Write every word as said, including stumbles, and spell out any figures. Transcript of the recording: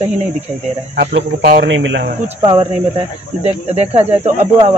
कहीं नहीं दिखाई दे रहा है। आप लोगों को पावर नहीं मिला हुआ है। कुछ पावर नहीं मिलता है। देख, देखा जाए तो अबू।